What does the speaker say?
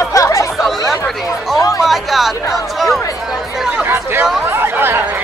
To celebrities. Oh my God, Bill Jones. Say hello, Mr. Jones.